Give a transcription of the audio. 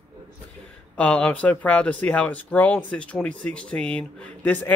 I'm so proud to see how it's grown since 2016. This